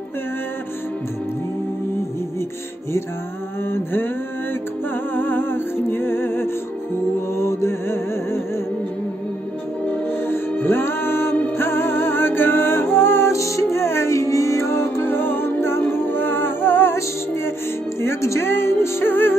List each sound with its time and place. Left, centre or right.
3.6 s mantra: left
5.1 s music: left
10.0 s music: left
13.4 s music: left
18.0 s music: left